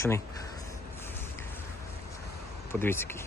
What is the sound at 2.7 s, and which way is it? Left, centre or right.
Speech, centre.